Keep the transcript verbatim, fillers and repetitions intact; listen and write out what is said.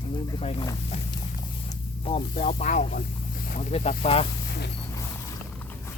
ลุงจะไปไง อ้อมไปเอาปลาออกก่อน อ๋อจะไปตักปลา